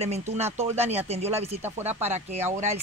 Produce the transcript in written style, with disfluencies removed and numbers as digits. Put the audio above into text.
Implementó una tolda ni atendió la visita fuera para que ahora el